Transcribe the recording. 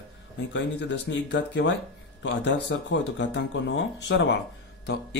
અહીં કઈ નહીં તો 10ની 1 ઘાત કહેવાય. તો આધાર સરખો હોય તો ઘાતાંકોનો સરવાળો. તો.